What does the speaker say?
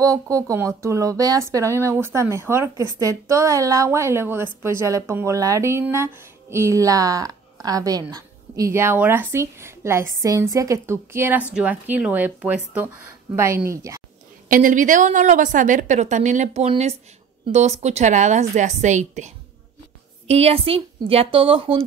Poco, como tú lo veas, pero a mí me gusta mejor que esté toda el agua y luego después ya le pongo la harina y la avena. Y ya ahora sí, la esencia que tú quieras. Yo aquí lo he puesto vainilla. En el video no lo vas a ver, pero también le pones 2 cucharadas de aceite. Y así, ya todo junto.